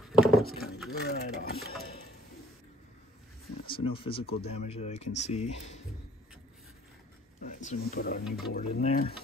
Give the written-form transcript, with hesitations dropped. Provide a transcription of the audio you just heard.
It's coming right off. Yeah, so no physical damage that I can see. All right, so we can put our new board in there.